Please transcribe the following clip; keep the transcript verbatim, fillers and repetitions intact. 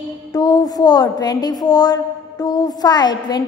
Two four twenty four, two five twenty.